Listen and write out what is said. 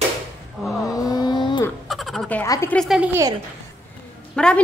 Okay, Ate Crystal here. Marami.